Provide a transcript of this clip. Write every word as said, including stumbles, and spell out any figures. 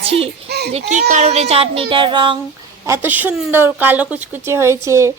যে কি কারণে চাটনিটার রং এত সুন্দর কালো কুচকুচে হয়েছে।